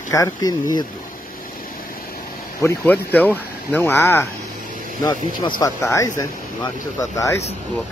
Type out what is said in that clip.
Carpenedo. Por enquanto, então, não há vítimas fatais, né? Não há vítimas fatais.